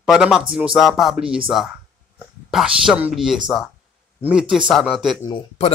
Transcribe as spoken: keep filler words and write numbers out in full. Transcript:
Pandan m ap di nou sa, pa bliye sa. Pa janm bliye sa. Mete sa nan tèt nou. Pandan.